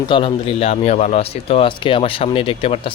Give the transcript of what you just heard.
তো আলহামদুলিল্লাহ আমিও ভালো আছি। তো আজকে আমার সামনে দেখতে পারতেছেন।